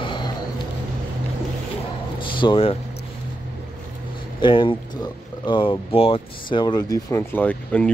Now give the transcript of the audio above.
So yeah, and bought several different, like a new